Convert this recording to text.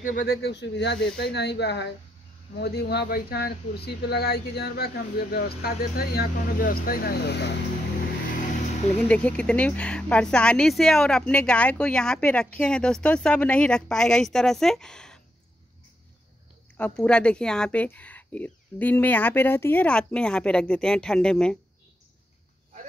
के बदे के सुविधा देता ही नहीं बा है। मोदी वहाँ बैठा है कुर्सी पे लगाई के जान बा कि हम व्यवस्था देते हैं, यहाँ कोनो व्यवस्था ही नहीं होता। लेकिन देखिए कितनी परेशानी से और अपने गाय को यहाँ पे रखे हैं दोस्तों, सब नहीं रख पाएगा इस तरह से। और पूरा देखिए यहाँ पे दिन में यहाँ पे रहती है, रात में यहाँ पे रख देते हैं ठंडे में।